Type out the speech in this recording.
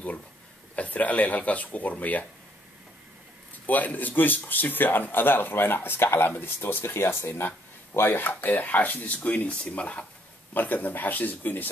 Walba aad tira alleel halkaas ku qormaya. Waa in isgoysku si fiican adaa la rabaa inaa iska calaamadaysta. Waa iska qiyaasaynaa, waayo xaashida isgoynaysay ma laha. Marka dambe xaashida isgoynaysa.